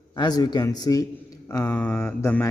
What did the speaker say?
As you can see, the